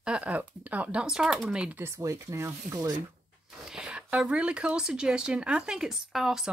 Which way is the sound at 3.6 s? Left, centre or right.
Centre.